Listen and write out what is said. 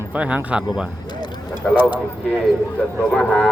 ไฟหางขาดบ่บ่า แล้วก็เล่ากินที่เกิดตัวมาหา